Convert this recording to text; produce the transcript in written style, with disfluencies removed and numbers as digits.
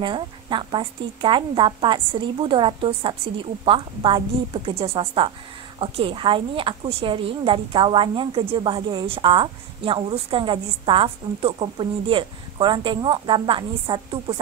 Nak pastikan dapat 1,200 subsidi upah bagi pekerja swasta? Okey, hari ni aku sharing dari kawan yang kerja bahagian HR yang uruskan gaji staff untuk company dia. Korang tengok gambar ni, satu persatu.